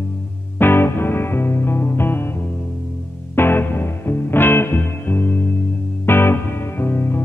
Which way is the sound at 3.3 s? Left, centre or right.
Left.